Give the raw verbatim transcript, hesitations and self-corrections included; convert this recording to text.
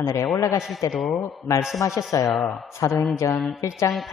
하늘에 올라가실 때도 말씀하셨어요. 사도행전 일 장.